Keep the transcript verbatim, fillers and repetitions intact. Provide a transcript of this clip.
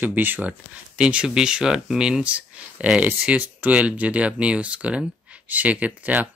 বিশ ওয়াট। তিনশো বিশ watt means ACS twelve যদি আপনি ইউজ করেন, সেক্ষেত্রে।